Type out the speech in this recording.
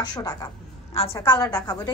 500 টাকা। আচ্ছা, কালার দেখাবো। এটা।